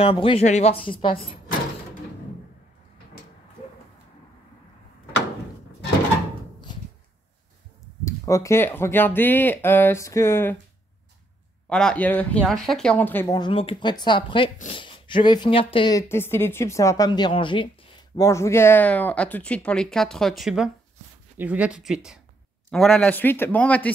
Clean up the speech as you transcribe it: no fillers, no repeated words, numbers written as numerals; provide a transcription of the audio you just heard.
Un bruit, je vais aller voir ce qui se passe. Ok, regardez ce que... Voilà, il y a un chat qui est rentré. Bon, je m'occuperai de ça après. Je vais finir de tester les tubes, ça va pas me déranger. Bon, je vous dis à tout de suite pour les 4 tubes. Et je vous dis à tout de suite. Voilà la suite. Bon, on va tester.